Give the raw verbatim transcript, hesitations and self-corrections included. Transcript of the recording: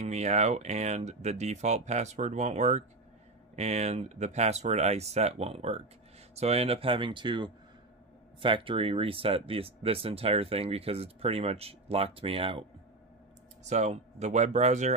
Me out, and the default password won't work, and the password I set won't work. So I end up having to factory reset this, this entire thing because it's pretty much locked me out. So the web browser.